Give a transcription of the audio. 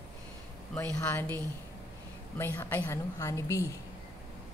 May honey. May ay ano, honeybee.